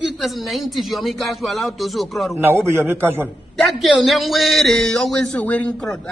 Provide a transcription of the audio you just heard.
This person na him teach Yomi Casual how to sew cloth. Na who be Yomi Casual? That girl now wey dey always so wearing cloth.